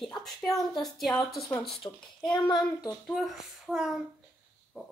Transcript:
Die Absperrung, dass die Autos, wenn sie da kommen, da durchfahren.